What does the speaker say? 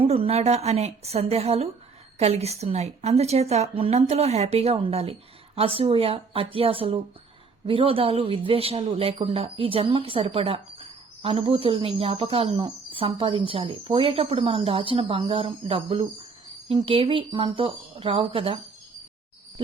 ఉన్నాడా అనే సందేహాలు కలిగిస్తున్నాయి. అందుచేత ఉన్నంతలో హ్యాపీగా ఉండాలి. అసూయ, అత్యాశలు, విరోధాలు, విద్వేషాలు లేకుండా ఈ జన్మకి సరిపడా అనుభూతుల్ని, జ్ఞాపకాలను సంపాదించాలి. పోయేటప్పుడు మనం దాచిన బంగారం, డబ్బులు ఇంకేవి మనతో రావు కదా.